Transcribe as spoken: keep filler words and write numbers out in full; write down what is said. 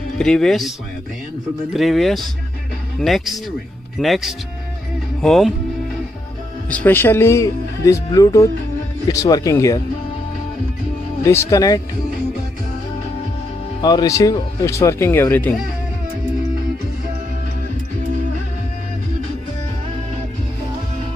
Previous, previous, next, next, home. Especially this Bluetooth, it's working here. Disconnect or receive, it's working everything.